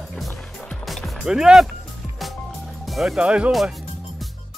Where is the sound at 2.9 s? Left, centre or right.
Centre.